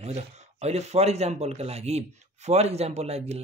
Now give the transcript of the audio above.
है त। अहिले फर इक्जाम्पलको लागि।